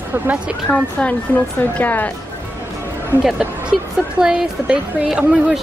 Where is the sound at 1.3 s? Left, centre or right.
Centre.